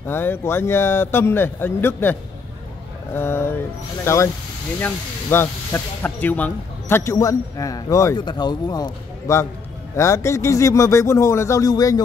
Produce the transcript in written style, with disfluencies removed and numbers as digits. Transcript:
Đấy, của anh Tâm này, anh Đức này. Chào anh. Nghệ nhân. Vâng. Thạch Triệu Mẫn. Thạch Triệu Mẫn. Rồi. Chủ tịch hội Buôn Hồ. Vâng. Cái dịp mà về Buôn Hồ là giao lưu với anh.